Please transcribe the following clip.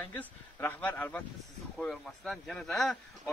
Rahbar albatta sizni qo'yolmasdan yanada.